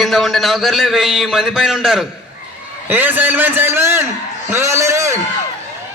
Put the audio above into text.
కింద ఉండే నౌకర్లే 1000 మంది పైన ఉంటారు. ఏ సైల్మన్ సైల్మన్ నువ్వు అల్లరి.